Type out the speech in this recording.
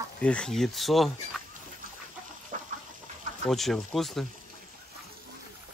Их яйцо очень вкусно.